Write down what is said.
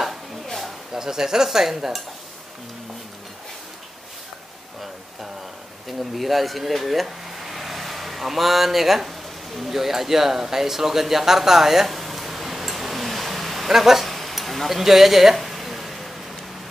Nggak selesai-selesai ntar. Mantap. Nanti gembira di sini deh, Bu ya. Aman ya kan? Enjoy aja, kayak slogan Jakarta ya. Enak, Bos? Enak. Enjoy aja ya.